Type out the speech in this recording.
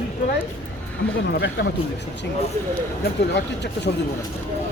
আমাকে না একটা আমার তুললে সব তুলে আর কিচ্ছু একটা ছবি তুলবো না।